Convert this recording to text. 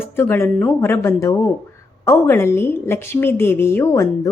ವಸ್ತುಗಳನ್ನು ಹೊರಬಂದವು. ಅವುಗಳಲ್ಲಿ ಲಕ್ಷ್ಮೀದೇವಿಯೂ ಒಂದು.